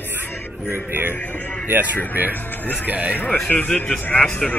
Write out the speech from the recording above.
Root beer. Yes, root beer. This guy. You know what I should have did? Just asked her to